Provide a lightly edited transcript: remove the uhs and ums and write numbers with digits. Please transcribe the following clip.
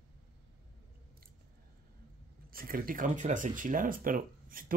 Se critica mucho las enchiladas, pero si tú